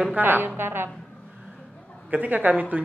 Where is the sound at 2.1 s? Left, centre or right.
Right.